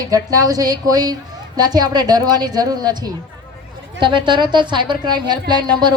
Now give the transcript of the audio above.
ઘટનાઓ છે એ કોઈનાથી આપણે ડરવાની જરૂર નથી. તમે તરત જ cyber crime helpline number.